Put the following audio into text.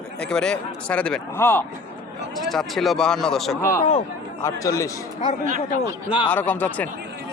একেবারে ছেড়ে দেবেন? হ্যাঁ। আচ্ছা, চাচ্ছিল 52 দর্শক। হ্যাঁ। 48। না। আরো কম চাচ্ছেন?